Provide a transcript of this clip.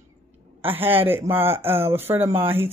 I had it. My a friend of mine, he